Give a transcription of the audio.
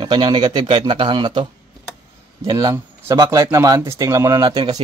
Yung kanyang negative kahit nakahang na to. Diyan lang. Sa backlight naman, testing lang muna natin kasi.